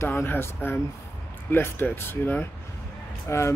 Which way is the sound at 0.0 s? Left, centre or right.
Left.